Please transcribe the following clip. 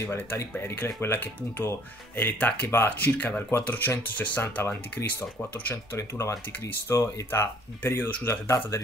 L'età di Pericle è quella che appunto è l'età che va circa dal 460 a.C. al 431 a.C., età, periodo, scusate, data del